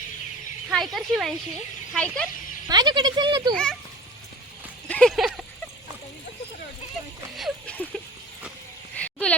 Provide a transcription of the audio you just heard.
हाय कर शिवांशी, हाय कर. माझ्याकडे चल ना तू. तुला.